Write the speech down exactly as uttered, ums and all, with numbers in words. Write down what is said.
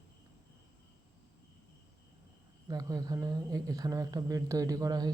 দেখো এখানে এখানেও একটা বেড তৈরি করা হয়েছে।